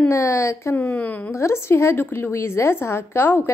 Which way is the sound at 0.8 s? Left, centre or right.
Centre.